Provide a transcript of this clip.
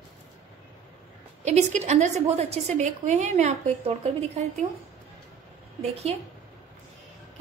ये बिस्किट अंदर से बहुत अच्छे से बेक हुए हैं। मैं आपको एक तोड़कर भी दिखा देती हूँ। देखिए।